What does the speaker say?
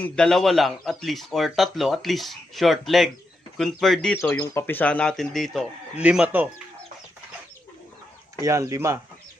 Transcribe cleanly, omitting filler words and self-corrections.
Dalawa lang at least or tatlo at least short leg. Compare dito, yung papisa natin dito, lima to. Ayan, lima.